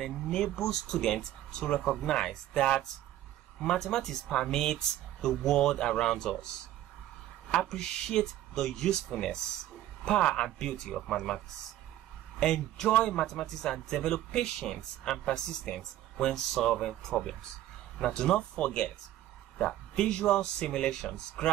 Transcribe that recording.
Enable students to recognize that mathematics permeates the world around us. Appreciate the usefulness, power and beauty of mathematics. Enjoy mathematics and develop patience and persistence when solving problems. Now, do not forget that visual simulations,